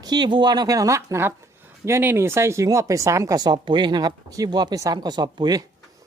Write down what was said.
ขี้วัวนะพี่น้องเนาะนะครับเยอะนี่นี่ใส่ขี้งัวไป3กระสอบปุ๋ยนะครับขี้วัวไป3กระสอบปุ๋ย